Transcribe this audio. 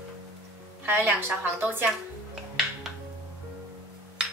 还有2勺黄豆酱。